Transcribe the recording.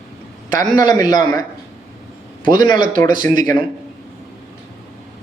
தன்னலம் இல்லாமல் பொதுநலத்தோடு சிந்திக்கணும்.